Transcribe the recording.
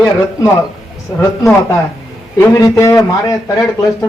રત્નો રત્નો હતા. એવી રીતે મારે તરેડ ક્લસ્ટર.